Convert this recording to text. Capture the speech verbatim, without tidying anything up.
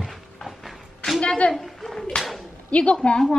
应该在一个黄黄。